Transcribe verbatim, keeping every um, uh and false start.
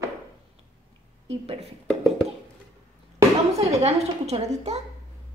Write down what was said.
Y perfectamente. Vamos a agregar nuestra cucharadita.